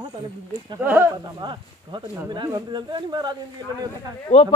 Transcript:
तने बिजनेस का पता बा, कहत नहीं हम तो जानते नहीं महाराज। ओ।